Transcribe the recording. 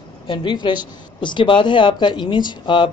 And refresh. उसके बाद है आपका इमेज। आप